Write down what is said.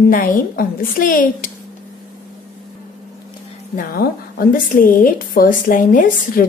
9 on the slate. Now on the slate, first line is